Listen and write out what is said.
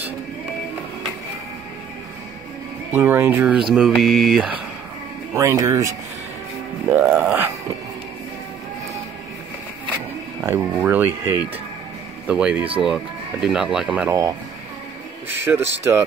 Blue Rangers movie, Rangers. I really hate the way these look. I do not like them at all. Should have stuck.